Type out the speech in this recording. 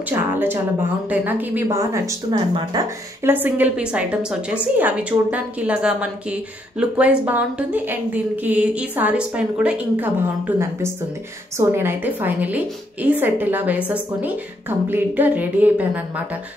చాలా చాలా బాగుంటాయి. నాకు ఇవి బాగా నచ్చుతున్నాయి అనమాట. ఇలా single piece items వచ్చేసి అవి చూడడానికి ఇలాగా మనకి లుక్ వైజ్ బాగుంటుంది అండ్ దీనికి ఈ సారీస్ పైన కూడా ఇంకా బాగుంటుంది అనిపిస్తుంది. సో నేనైతే ఫైనలీ ఈ సెట్ ఇలా వేసేసుకొని కంప్లీట్గా రెడీ అయిపోయాను అనమాట.